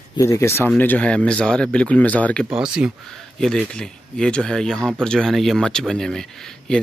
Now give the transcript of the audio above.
ये देखिए सामने जो है मज़ार है, बिल्कुल मज़ार के पास ही हूँ। ये देख लें, ये जो है यहाँ पर जो है ना ये मच बने हुए हैं। ये।